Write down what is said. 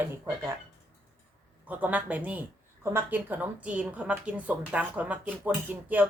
นี่ข่อยก็มักแบบนี้ข่อยมักกินขนมจีนข่อยมักกินส้มตำข่อยมักกินป่นกินแจ่ว.